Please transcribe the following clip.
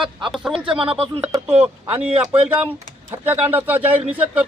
आपण सर्वांच्या मनापासून करतो आणि या पहलगाम हत्याकांडाचा जाहीर निषेध करतो.